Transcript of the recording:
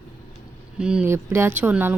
எப்படியாச்சும் ஒரு நாள்.